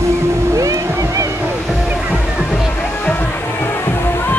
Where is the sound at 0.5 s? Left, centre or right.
Right.